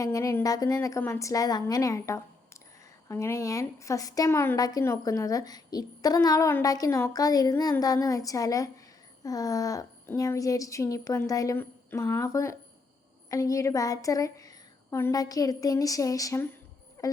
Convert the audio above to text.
എങ്ങനെ ഉണ്ടാക്കുന്നതെന്നൊക്കെ മനസ്സിലായത് അങ്ങനെയാണ് കേട്ടോ. അങ്ങനെ ഞാൻ ഫസ്റ്റ് ടൈമാണ് ഉണ്ടാക്കി നോക്കുന്നത്. ഇത്ര നാളും ഉണ്ടാക്കി നോക്കാതിരുന്നത് എന്താണെന്ന് വെച്ചാൽ, ഞാൻ വിചാരിച്ചു ഇനിയിപ്പോൾ എന്തായാലും മാവ് അല്ലെങ്കിൽ ഒരു ബാറ്റർ ഉണ്ടാക്കിയെടുത്തതിന് ശേഷം.